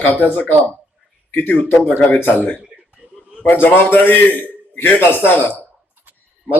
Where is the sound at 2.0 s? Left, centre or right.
Left.